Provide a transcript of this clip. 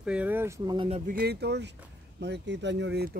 Seafarers, mga navigators, makikita nyo rito.